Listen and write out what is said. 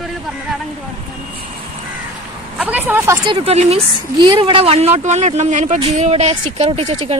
പറഞ്ഞത്. അപ്പോൾ നമ്മൾ first tutorial means gear ഇവിടെ 101 ഇടണം. ഞാനിപ്പോൾ ഗിയർ ഇവിടെ സ്റ്റിക്കർ ഒട്ടിച്ച് വെച്ചിരിക്കുകയാണ്.